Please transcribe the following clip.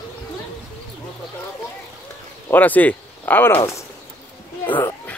Ahora sí, vámonos.